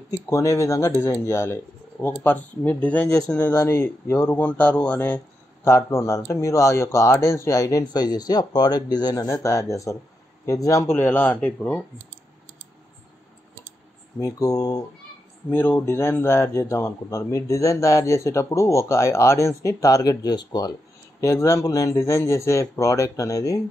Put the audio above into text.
కొనే విధంగా డిజైన్ చేయాలి. ఒక పర్సన్ మీరు డిజైన్ చేసిన దాన్ని ఎవరు కొంటారు అనే థాట్లో ఉన్నారంటే మీరు ఆ యొక్క ఆడియన్స్ని ఐడెంటిఫై చేసి ఆ ప్రోడక్ట్ డిజైన్ అనేది తయారు చేస్తారు. ఎగ్జాంపుల్ ఎలా అంటే ఇప్పుడు మీరు డిజైన్ తయారు చేద్దాం అనుకుంటున్నారు. మీరు డిజైన్ తయారు చేసేటప్పుడు ఒక ఆడియన్స్ని టార్గెట్ చేసుకోవాలి. ఎగ్జాంపుల్ నేను డిజైన్ చేసే ప్రోడక్ట్ అనేది.